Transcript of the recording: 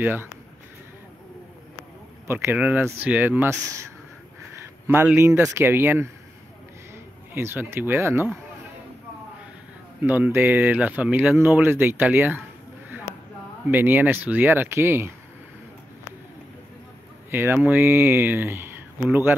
Porque eran las ciudades más lindas que habían en su antigüedad, ¿no? Donde las familias nobles de Italia venían a estudiar aquí. Era un lugar.